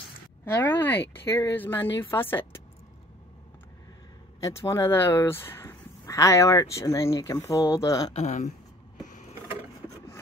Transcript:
All right, here is my new faucet. It's one of those high arch, and then you can pull the